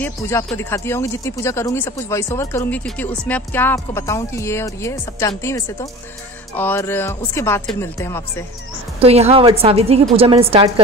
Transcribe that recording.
ये पूजा आपको दिखाती रहूँगी, जितनी पूजा करूँगी सब कुछ वॉइस ओवर करूँगी, क्योंकि उसमें अब क्या आपको बताऊँ कि ये और ये सब जानती हैं वैसे तो। और उसके बाद फिर मिलते हैं हम आपसे। तो यहाँ वट सावित्री की पूजा मैंने स्टार्ट कर।